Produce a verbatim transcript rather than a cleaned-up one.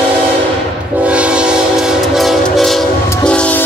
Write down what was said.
(no speech)